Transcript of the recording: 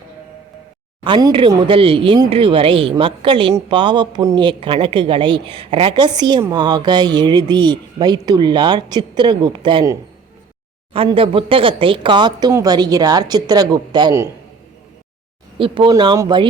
அன்று முதல் இன்று வரை மக்களின் பாவ புண்ணிய கணக்குகளை ரகசியமாக எழுதி வைத்துள்ளார் சித்திரகுப்தன். அந்த புத்தகத்தை காத்தும் வருகிறார் சித்திரகுப்தன். இப்போ நாம் வழி.